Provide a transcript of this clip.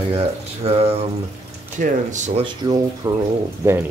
I got 10 Celestial Pearl Danio.